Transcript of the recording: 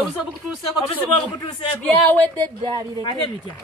Obuzibu obukutuuseeko. Byawedde dda, bireke. Ate bitya?